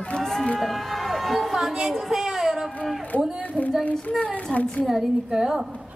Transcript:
하겠습니다. 호응 많이 해주세요, 여러분. 오늘 굉장히 신나는 잔치 날이니까요.